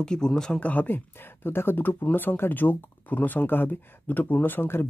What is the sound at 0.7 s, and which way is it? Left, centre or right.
Speech, left.